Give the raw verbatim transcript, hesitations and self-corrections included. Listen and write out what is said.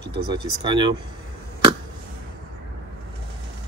Do zaciskania.